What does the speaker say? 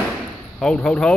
Hold, hold, hold.